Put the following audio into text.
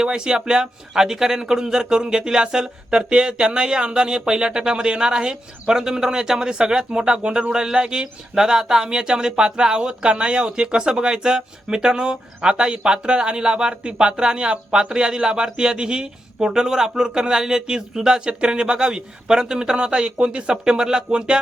KYC आपल्या अधिकाऱ्यांकडून जर करून घेतलेली असेल तर ते त्यांनाही अनुदान हे पहिल्या टप्प्यामध्ये येणार आहे. परंतु मित्रांनो, याच्यामध्ये सगळ्यात मोठा गोंधळ उडालेला आहे की दादा, आता आम्ही याच्यामध्ये पात्र आहोत का नाही आहोत हे कसं बघायचं? मित्रांनो, आता ही पात्र आणि लाभार्थी, पात्र आणि पात्र यादी, लाभार्थी यादी ही पोर्टलवर अपलोड करण्यात आलेली आहे, ती सुद्धा शेतकऱ्यांनी बघावी. परंतु मित्रांनो, आता 29 सप्टेंबरला कोणत्या